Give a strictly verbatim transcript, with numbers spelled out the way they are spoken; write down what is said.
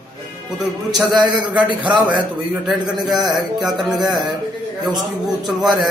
वो तो पूछा जाएगा कि गाड़ी खराब है तो भाई अटेंड करने गया है कि क्या करने गया है, या उसकी वो चलवा रहा है।